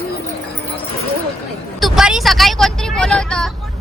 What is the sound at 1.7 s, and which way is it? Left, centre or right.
Speech, centre.